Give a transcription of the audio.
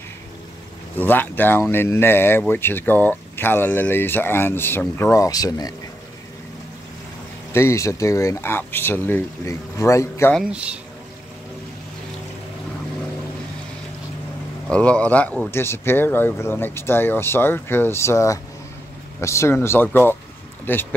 That down in there, which has got calla lilies and some grass in it. These are doing absolutely great guns. A lot of that will disappear over the next day or so, because as soon as I've got this bit